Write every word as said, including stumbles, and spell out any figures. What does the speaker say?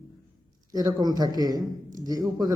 এরকম থাকে যে উপজেলা।